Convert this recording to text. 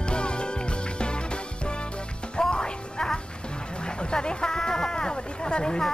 โอ้ยนะคะ สวัสดีค่ะ สวัสดีค่ะ สวัสดีค่ะ